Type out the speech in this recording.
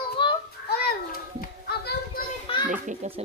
देखिए कैसे।